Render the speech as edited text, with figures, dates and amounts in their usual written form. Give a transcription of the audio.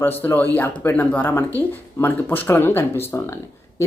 పరిస్థితుల్లో ఈ అల్పపీడనం ద్వారా మనకి పుష్కలంగా కనిపిస్తుందండి.